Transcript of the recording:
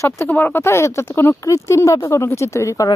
সব থেকে বড় কথা, এটাতে কোনো কৃত্রিমভাবে কোনো কিছু তৈরি করা।